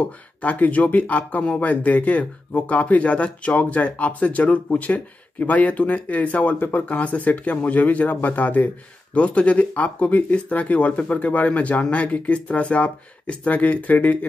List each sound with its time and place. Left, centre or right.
0.4 s speech: left